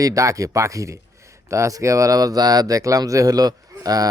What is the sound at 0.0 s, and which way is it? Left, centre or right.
Speech, right.